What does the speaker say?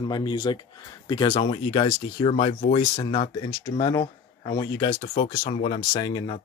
My music, because I want you guys to hear my voice and not the instrumental. I want you guys to focus on what I'm saying and not